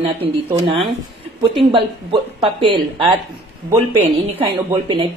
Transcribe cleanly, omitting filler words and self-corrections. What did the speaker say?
Natin dito ng puting papel at ballpen, any kind of ballpen ay